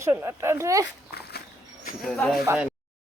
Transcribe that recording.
সোনাটা রে।